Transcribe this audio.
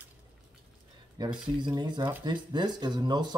Got to season these up. This is a no salt.